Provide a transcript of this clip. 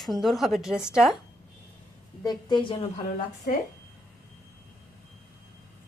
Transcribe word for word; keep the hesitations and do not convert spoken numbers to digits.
সুন্দর হবে ড্রেসটা, দেখতেই যেন ভালো লাগছে।